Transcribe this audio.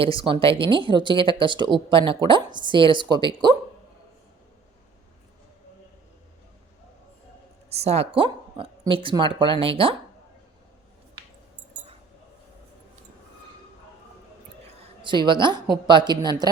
ಸೇರಿಸ್ಕೊತಾ ಇದ್ದೀನಿ. ರುಚಿಗೆ ತಕ್ಕಷ್ಟು ಉಪ್ಪನ್ನು ಕೂಡ ಸೇರಿಸ್ಕೋಬೇಕು. ಸಾಕು, ಮಿಕ್ಸ್ ಮಾಡ್ಕೊಳ್ಳೋಣ ಈಗ. ಸೊ ಇವಾಗ ಉಪ್ಪು ಹಾಕಿದ ನಂತರ.